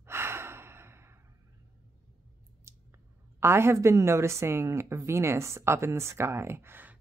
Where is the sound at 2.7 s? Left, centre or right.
Right.